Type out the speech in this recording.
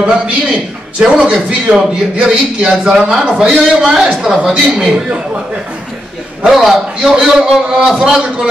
Bambini, c'è uno che è figlio di ricchi, alza la mano, fa io maestra, fa dimmi. Allora, io ho la frase con